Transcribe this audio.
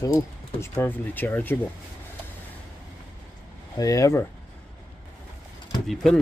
Full, it's perfectly chargeable. However, if you put it